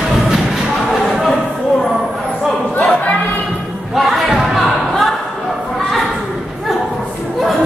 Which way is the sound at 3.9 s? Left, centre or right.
Centre.